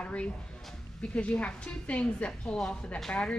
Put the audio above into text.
Battery, because you have two things that pull off of that battery.